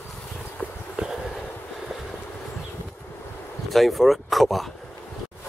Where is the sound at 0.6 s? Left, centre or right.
Left.